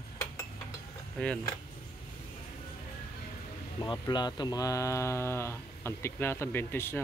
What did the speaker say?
Ayan. Mga plato, mga antik na ata, vintage na.